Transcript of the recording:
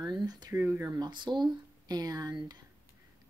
Through your muscle and